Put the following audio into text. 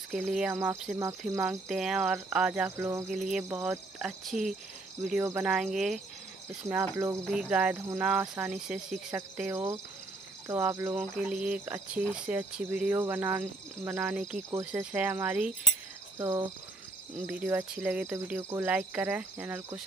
उसके लिए हम आपसे माफ़ी मांगते हैं। और आज आप लोगों के लिए बहुत अच्छी वीडियो बनाएंगे, इसमें आप लोग भी गाय धोना आसानी से सीख सकते हो। तो आप लोगों के लिए एक अच्छी से अच्छी वीडियो बनाने की कोशिश है हमारी। तो वीडियो अच्छी लगे तो वीडियो को लाइक करें, चैनल को।